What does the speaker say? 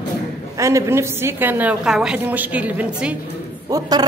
أنا بنفسي كان وقع واحد المشكل لبنتي واضطريت.